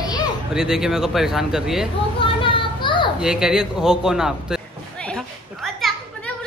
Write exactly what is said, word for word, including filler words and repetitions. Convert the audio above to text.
और ये देखिए मेरे को परेशान कर रही है, ये कह रही है हो कौन आप। तो